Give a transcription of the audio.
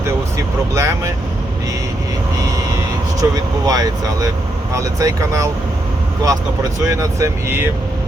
Усі проблеми і що відбувається. Але цей канал класно працює над цим і.